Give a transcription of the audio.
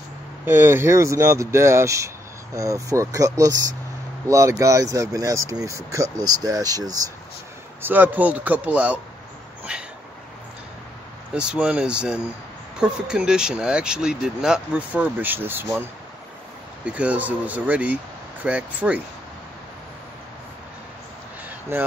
Here's another dash for a Cutlass. A lot of guys have been asking me for Cutlass dashes, so I pulled a couple out. This one is in perfect condition. I actually did not refurbish this one because it was already crack free. Now,